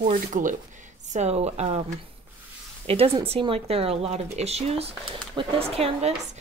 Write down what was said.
Poured glue. So it doesn't seem like there are a lot of issues with this canvas.